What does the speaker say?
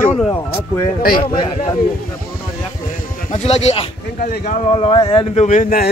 Maju lagi ah.